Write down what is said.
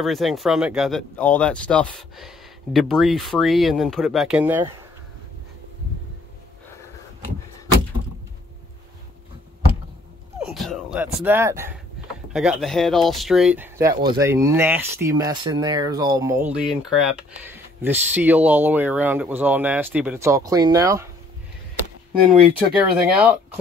Everything from it, got it, all that stuff debris free, and then put it back in there. So that's that. I got the head all straight. That was a nasty mess in there. It was all moldy and crap. This seal all the way around it was all nasty, but it's all clean now. And then we took everything out,